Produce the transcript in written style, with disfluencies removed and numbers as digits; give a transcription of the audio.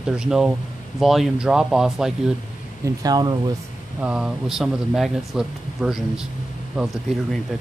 There's no volume drop off like you would encounter with some of the magnet flipped versions of the Petergreen